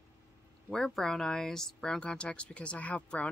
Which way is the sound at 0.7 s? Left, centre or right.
Centre.